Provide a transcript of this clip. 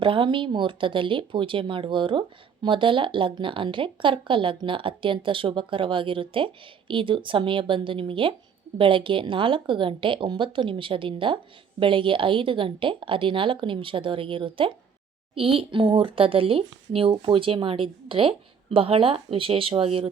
ಬ್ರಾಹ್ಮಿ ಮುಹೂರ್ತದಲ್ಲಿ ಪೂಜೆ ಮಾಡುವವರು ಮೊದಲ ಲಗ್ನ ಅಂದರೆ ಕರ್ಕ ಲಗ್ನ ಅತ್ಯಂತ ಶುಭಕರವಾಗಿರುತ್ತೆ. ಇದು ಸಮಯ ಬಂದು ನಿಮಗೆ ಬೆಳಗ್ಗೆ 4 ಗಂಟೆ 9 ನಿಮಿಷದಿಂದ ಬೆಳಗ್ಗೆ 5 ಗಂಟೆ 14 ನಿಮಿಷದವರೆಗೆ ಇರುತ್ತೆ. ಈ ಮುಹೂರ್ತದಲ್ಲಿ ನೀವು ಪೂಜೆ ಮಾಡಿದರೆ ಬಹಳ ವಿಶೇಷವಾಗಿರುತ್ತೆ.